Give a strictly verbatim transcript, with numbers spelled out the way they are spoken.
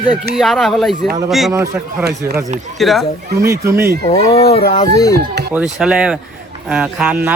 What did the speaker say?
যে কি আরা ফেলাইছে। ভালোবাসা মানুষ হারাইছে রাজীব। কিরা? তুমি তুমি। ও রাজীব। পঁচিশ সালে আহ, খান না।